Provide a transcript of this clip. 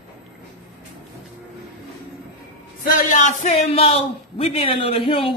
So y'all see Mo, we did a little humor.